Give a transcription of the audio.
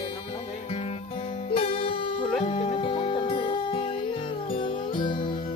No me las veo. Solo eso que me hizo falta, no sé yo.